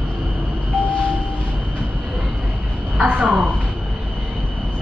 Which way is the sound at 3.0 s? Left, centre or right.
Right.